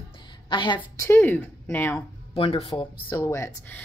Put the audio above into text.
I have two now wonderful Silhouettes.